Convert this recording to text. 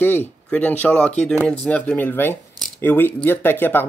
Credential Hockey 2019-2020. Et oui, 8 paquets par